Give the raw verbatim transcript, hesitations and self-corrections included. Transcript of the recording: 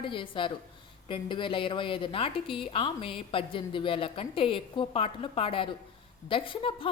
చేశారు. రెండు వేల ఇరవై ఐదు నాటికి ఆమె పద్దెనిమిది వేల కంటే ఎక్కువ పాటలు పాడారు. దక్షిణ.